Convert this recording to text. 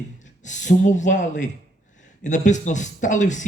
Сумували. І написано, стали всі.